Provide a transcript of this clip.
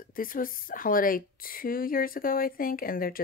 This was holiday 2 years ago, I think, and they're